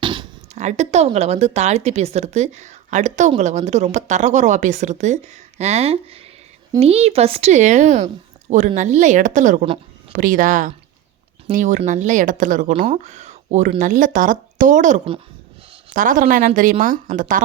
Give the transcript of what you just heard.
அடுத்தவங்களை வந்து தாழ்த்தி பேசுகிறது, அடுத்தவங்களை வந்துட்டு ரொம்ப தரக்குறவாக பேசுகிறது. நீ ஃபஸ்ட்டு ஒரு நல்ல இடத்துல இருக்கணும், புரியுதா? நீ ஒரு நல்ல இடத்துல இருக்கணும், ஒரு நல்ல தரத்தோடு இருக்கணும். தராதரம்னா என்னென்னு தெரியுமா? அந்த தரம்.